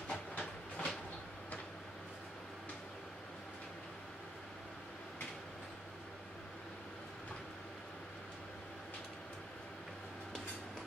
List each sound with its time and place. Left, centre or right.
0.1 s train: centre